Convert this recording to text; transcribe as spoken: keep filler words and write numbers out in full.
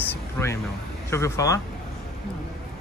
Premium. Já ouviu falar? Não.